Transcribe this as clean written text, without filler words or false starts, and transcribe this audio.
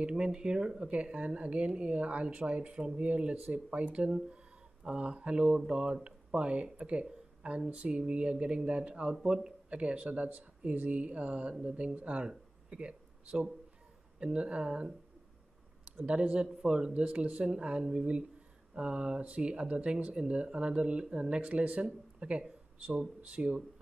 Statement here. Okay, and again I'll try it from here. Let's say python hello.py. Okay, and see, we are getting that output. Okay, so that's easy the things are. Okay, so and that is it for this lesson, and we will see other things in the another next lesson. Okay, so see you.